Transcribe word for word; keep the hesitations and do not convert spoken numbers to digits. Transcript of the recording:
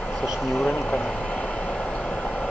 Слушай, не урони камеру.